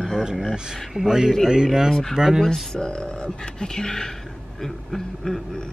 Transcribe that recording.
Holding this. Are you done with burning this? What's up? I can't.